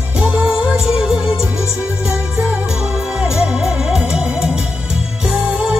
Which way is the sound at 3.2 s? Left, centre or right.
Centre.